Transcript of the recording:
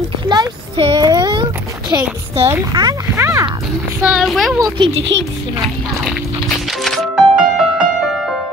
Close to Kingston and Ham. So we're walking to Kingston right now.